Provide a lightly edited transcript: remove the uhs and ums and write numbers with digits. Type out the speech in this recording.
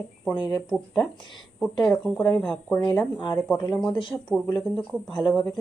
পনিরের পুরটা এরকম করে আমি ভাগ করে নিলাম। আর এই পটলের মধ্যে সব পুরগুলো কিন্তু খুব ভালোভাবে।